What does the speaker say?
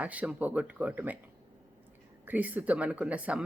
సాక్ష్యం పోగొట్టుకోవటమే. క్రీస్తుతో మనకున్న సంబంధం.